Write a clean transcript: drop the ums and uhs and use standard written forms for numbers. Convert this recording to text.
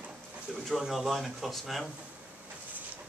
that we're drawing our line across now.